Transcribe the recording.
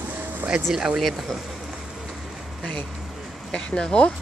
وادي الأولاد اهم اهي، إحنا اهو.